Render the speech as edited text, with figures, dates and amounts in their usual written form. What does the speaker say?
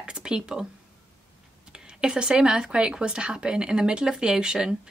People. If the same earthquake was to happen in the middle of the ocean,